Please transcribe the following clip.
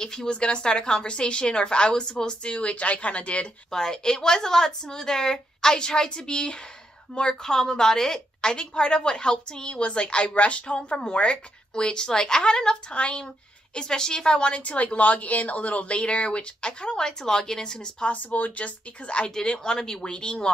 If he was gonna start a conversation or if I was supposed to, which I kind of did. But it was a lot smoother. I tried to be more calm about it. I think part of what helped me was like I rushed home from work, which like I had enough time, especially if I wanted to like log in a little later, which I kind of wanted to log in as soon as possible just because I didn't want to be waiting while